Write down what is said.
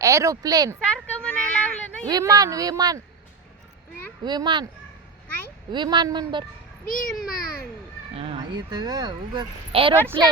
Aeroplane. सारखं म्हणायला लागलं ना. विमान, विमान, विमान. काय? विमान म्हण बर. विमान. येतं ग उगाच. एरोप्लेन.